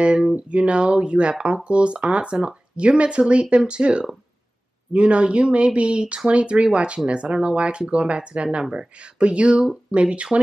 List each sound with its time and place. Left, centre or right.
0.0 s speech: centre